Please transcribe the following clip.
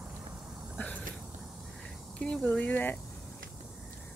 Can you believe that?